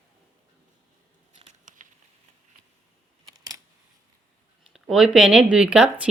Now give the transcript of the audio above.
ওই প্যানে 2 কাপ।